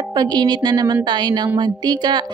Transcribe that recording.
Pag-init na naman tayo ng mantika.